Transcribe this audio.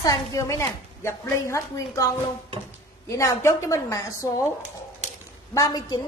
Sang chưa mấy nè, dập ly hết nguyên con luôn. Chị nào chốt cho mình mã số 39.